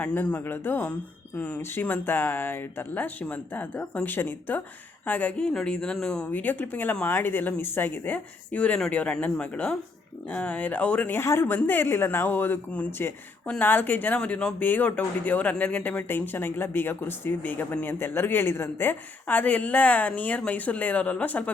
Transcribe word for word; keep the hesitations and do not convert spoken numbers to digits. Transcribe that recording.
ಅಣ್ಣನ ಮಗಳದು ಶ್ರೀಮಂತ ಇರ್ತಾರಲ್ಲ, ಶ್ರೀಮಂತ, ಅದು ಫಂಕ್ಷನ್ ಇತ್ತು. ಹಾಗಾಗಿ ನೋಡಿ, ಇದು ನಾನು ವೀಡಿಯೋ ಕ್ಲಿಪ್ಪಿಂಗ್ ಎಲ್ಲ ಮಾಡಿದೆ, ಎಲ್ಲ ಮಿಸ್ ಆಗಿದೆ. ಇವರೇ ನೋಡಿ ಅವ್ರ ಅಣ್ಣನ ಮಗಳು. ಅವ್ರನ್ನ ಯಾರು ಬಂದೇ ಇರಲಿಲ್ಲ ನಾವು ಹೋಗೋದಕ್ಕೂ ಮುಂಚೆ. ಒಂದು ನಾಲ್ಕೈದು ಜನ ಬಂದಿದ್ದು, ನಾವು ಬೇಗ ಹೊರ್ಟೋಗ್ಬಿಟ್ಟಿದ್ವಿ. ಅವ್ರು ಹನ್ನೆರಡು ಗಂಟೆ ಮೇಲೆ ಟೈಮ್ ಚೆನ್ನಾಗಿಲ್ಲ, ಬೇಗ ಕೂರಿಸ್ತೀವಿ, ಬೇಗ ಬನ್ನಿ ಅಂತ ಎಲ್ಲರಿಗೂ ಹೇಳಿದ್ರಂತೆ. ಆದರೆ ಎಲ್ಲ ನಿಯರ್ ಮೈಸೂರಲ್ಲೇ ಇರೋರಲ್ವ, ಸ್ವಲ್ಪ.